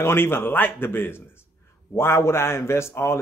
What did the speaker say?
Gonna even like the business. Why would I invest all